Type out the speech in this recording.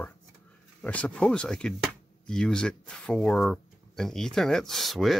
I suppose I could use it for an Ethernet switch.